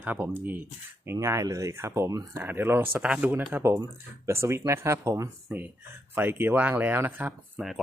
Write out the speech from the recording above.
ครับผมนี่ง่ายๆเลยครับผมเดี๋ยวเราสตาร์ทดูนะครับผมเปิดสวิตช์นะครับผมนี่ไฟเกียร์ว่างแล้วนะครับนะก่อน